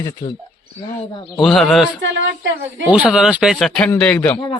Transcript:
नाही बाबा. ऊसाचा रस. चला वाटतंय बघ. ऊसाचा रस प्यायचा थंड एकदम.